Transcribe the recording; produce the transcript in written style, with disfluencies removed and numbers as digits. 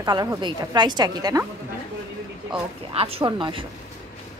Colour হবে এইটা। প্রাইসটা কি, তাই না? ওকে, 800 আর 900।